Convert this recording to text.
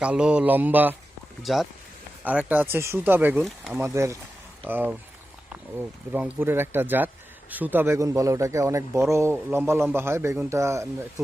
কালো লম্বা জাত। আর একটা আছে সুতা বেগুন, আমাদের রংপুরের একটা জাত, সুতা বেগুন বলে ওটাকে। অনেক বড় লম্বা লম্বা হয় বেগুনটা, খুব।